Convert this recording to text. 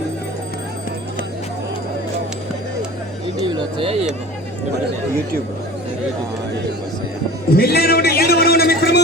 యూట్యూబ్లో వచ్చాయా? యూట్యూబ్. వెళ్ళే రౌండ్ 7వ రౌండ్ మిత్రము.